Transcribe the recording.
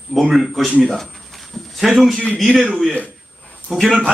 머물 것입니다. 세종시의 미래를 위해 국회는.